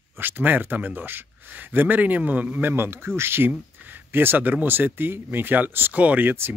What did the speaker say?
Është tmerr ta mendosh. Dhe merreni me mend, ky ushqim, pjesa dërrmuese e tij, me një fjalë skorjet, si.